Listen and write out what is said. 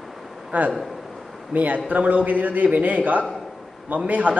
හරිද? මේ ඇත්තටම ලෝකේ තියෙන දේ වෙන එකක්. මම මේ.